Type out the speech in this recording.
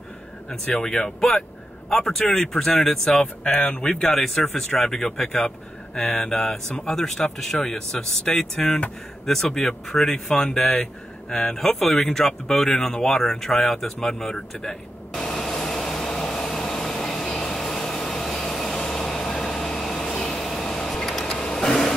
and see how we go. But opportunity presented itself, and we've got a surface drive to go pick up and some other stuff to show you. So stay tuned. This will be a pretty fun day, and hopefully we can drop the boat in on the water and try out this mud motor today.